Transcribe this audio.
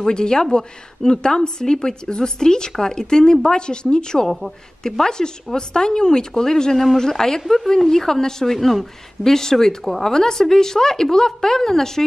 Водія, бо ну там сліпить зустрічка, і ти не бачиш нічого. Ти бачиш в останню мить, коли вже неможливо. А якби б він їхав ну, більш швидко, а вона собі йшла і була впевнена, що